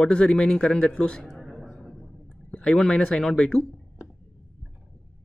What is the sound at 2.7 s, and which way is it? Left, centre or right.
Speech, centre.